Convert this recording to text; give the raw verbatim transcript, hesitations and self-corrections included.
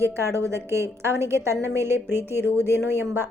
ಕಾಡುವುದಕ್ಕೆ ಅವನಿಗೆ ತನ್ನ ಮೇಲೆ ಪ್ರೀತಿ ಇರುವುದೇನೋ ಎಂಬ.